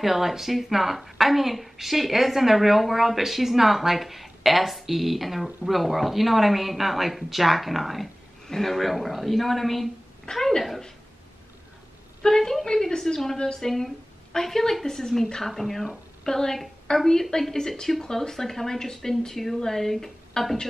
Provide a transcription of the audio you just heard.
Feel like she's not, I mean, she is in the real world, but she's not like SE in the real world. You know what I mean? Not like Jack and I in the real world. You know what I mean? Kind of. But I think maybe this is one of those things, I feel like this is me copping out, but like, are we, like, is it too close? Like, have I just been too, like, up each